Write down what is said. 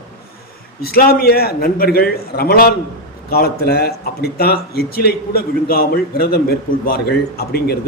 இஸ்லாமிய நண்பர்கள் ரமலான் காலத்தில் அப்படித்தான் எச்சிலை கூட விழுங்காமல் விரதம் மேற்கொள்வார்கள் அப்படிங்கிறது.